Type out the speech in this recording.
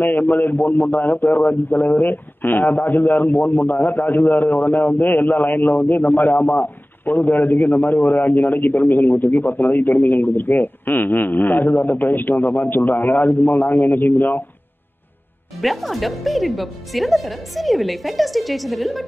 MLA phone பண்றாங்க, பேரூராட்சி தலைவர், தாசில்தார்னு போன் பண்றாங்க. தாசில்தார் உடனே வந்து எல்லா லைன்ல வந்து இந்த மாதிரி ஆமா பொது டாய்லெட்டுக்கு இந்த மாதிரி ஒரு 5 நடைக்கு பெர்மிஷன் கொடுத்துருக்கு, 10 நடைக்கு பெர்மிஷன் கொடுத்துருக்கு, தாசில்தார்ட்ட பேசிட்டு வந்த மாதிரி சொல்றாங்க. அதுக்கு மேல நாங்க என்ன செய்ய முடியும்? பிரம்மாண்டம் பேரின்பம், சிறந்த தரம், சிறிய விலை. ஃபேண்டாஸ்டிக் ஜெயச்சந்திரனில்.